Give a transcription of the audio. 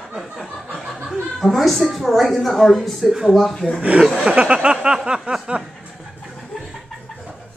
Am I sick for writing that, or are you sick for laughing?